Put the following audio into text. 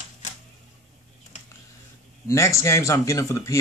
Next games I'm getting for the